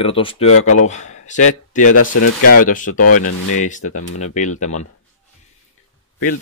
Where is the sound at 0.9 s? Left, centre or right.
Centre.